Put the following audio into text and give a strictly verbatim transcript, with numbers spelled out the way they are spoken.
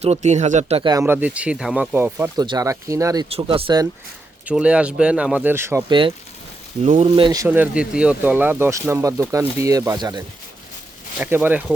তিন হাজার টাকায় আমরা দিচ্ছি ধামাকা অফার। তো যারা কেনার ইচ্ছুক আছেন, চলে আসবেন আমাদের শপে, নূর ম্যানশনের দ্বিতীয় তলা, দশ নম্বর দোকান, বিয়ে বাজারে। একেবারে।